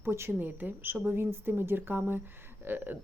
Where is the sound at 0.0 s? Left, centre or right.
Right.